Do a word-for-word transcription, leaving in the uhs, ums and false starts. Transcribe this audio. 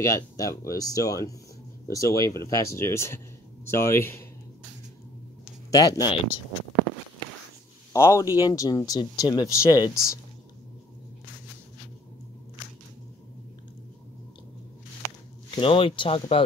Forgot that was still on. We're still waiting for the passengers. Sorry. That night, all the engines in Teignmouth sheds can only talk about.